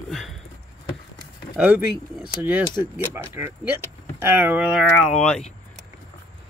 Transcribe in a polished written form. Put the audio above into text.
Opie suggested, get back there, get over there out of the way.